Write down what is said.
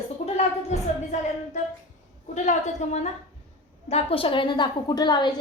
असतं. कुठं लावतात का सर्दी झाल्यानंतर? कुठं लावतात का म्हणा? दाखव, सगळ्यांना दाखव कुठं लावायचे.